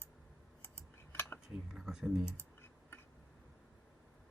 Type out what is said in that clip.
โอเคแล้วก็เส้นนี้